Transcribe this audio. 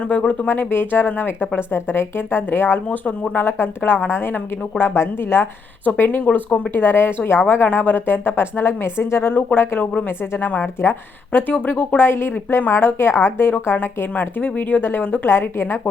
ಫಲಾನುಭವಿಗಳು ತುಂಬಾ ಬೇಜಾರನ್ನು ವ್ಯಕ್ತಪಡಿಸ್ತಾ ಇರ್ತಾರೆ. ಯಾಕೆಂತಂದರೆ ಆಲ್ಮೋಸ್ಟ್ ಒಂದು 3-4 ಕಂತುಗಳ ಹಣನೇ ನಮಗಿನ್ನೂ ಕೂಡ ಬಂದಿಲ್ಲ. So pending ಉಳಿಸ್ಕೊಂಡ್ಬಿಟ್ಟಿದ್ದಾರೆ. ಸೊ ಯಾವಾಗ ಹಣ ಬರುತ್ತೆ ಅಂತ ಪರ್ಸ್ನಲಾಗಿ ಮೆಸೆಂಜರಲ್ಲೂ ಕೂಡ ಕೆಲವೊಬ್ಬರು ಮೆಸೇಜನ್ನು ಮಾಡ್ತೀರಾ. ಪ್ರತಿಯೊಬ್ಬರಿಗೂ ಕೂಡ ಇಲ್ಲಿ ರಿಪ್ಲೈ ಮಾಡೋಕ್ಕೆ ಆಗದೇ ಇರೋ ಕಾರಣಕ್ಕೆ ಏನು ಮಾಡ್ತೀವಿ, ವಿಡಿಯೋದಲ್ಲೇ ಒಂದು ಕ್ಲಾರಿಟಿಯನ್ನು.